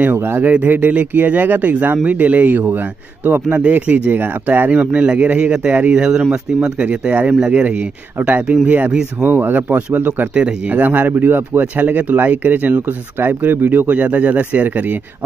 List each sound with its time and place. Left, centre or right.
0.0 s speech: right
3.4 s speech: right
4.1 s speech: right
4.7 s speech: right
9.2 s speech: right
10.3 s speech: right
11.7 s speech: right